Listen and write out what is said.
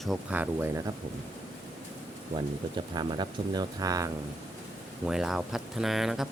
โชคพารวยนะครับผม วันนี้ก็จะพามารับชมแนวทาง หวยลาวพัฒนานะครับ